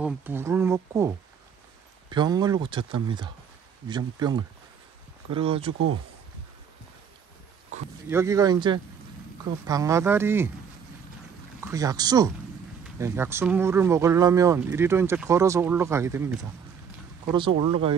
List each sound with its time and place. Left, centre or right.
0.0 s speech: centre
8.1 s speech: centre
11.6 s speech: centre